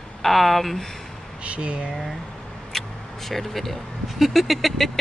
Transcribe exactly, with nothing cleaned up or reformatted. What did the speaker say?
Um, Share. Share the video.